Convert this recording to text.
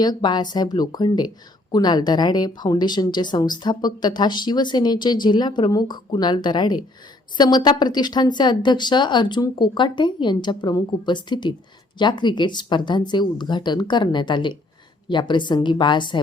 बाळासाहेब लोखंडे, कुणाल दराडे फाउंडेशनचे संस्थापक तथा शिवसेनेचे जिल्हा प्रमुख कुणाल दराडे, समता प्रतिष्ठानचे अध्यक्ष अर्जुन कोकाटे यांच्या प्रमुख उपस्थितीत या क्रिकेट स्पर्धांचे उद्घाटन करण्यात आले. याप्रसंगी बाळासाहेब.